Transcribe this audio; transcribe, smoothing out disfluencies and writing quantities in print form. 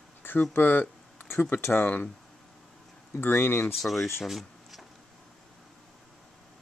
Coppertone greening solution.